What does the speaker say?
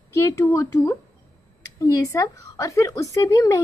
K2O2, ये सब। और फिर उससे भी